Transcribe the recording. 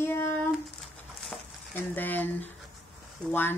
Here, and then one.